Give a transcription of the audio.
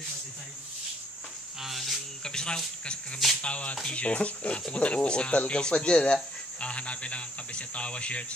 Design ng Kabisatawa t-shirts. Pumunta lang po sa Uutal ka pa Facebook. dyan, ha? Hanapin lang ang Kabisatawa shirts.